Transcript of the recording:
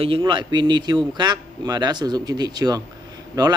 Những loại pin lithium khác mà đã sử dụng trên thị trường. Đó là.